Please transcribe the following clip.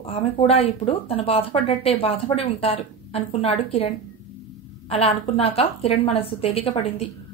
ఆమె కూడా ఇప్పుడు తను బాధపడ్డట్టే బాధపడి ఉంటారు అనుకున్నాడు కిరణ్. అలా అనుకున్నాక కిరణ్ మనసు తేలికపడింది.